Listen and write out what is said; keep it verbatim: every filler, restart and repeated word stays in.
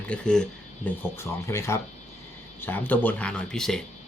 ก็คือ หนึ่งหกสอง ใช่ไหมครับ สามตัวบนฮานอยพิเศษ